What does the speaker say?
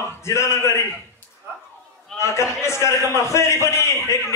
जिल्ला नगरी यस कार्यक्रममा फेरि पनि एक।